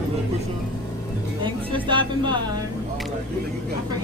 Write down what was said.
Thanks for stopping by.